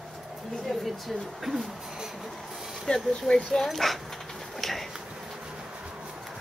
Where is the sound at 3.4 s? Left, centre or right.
Centre.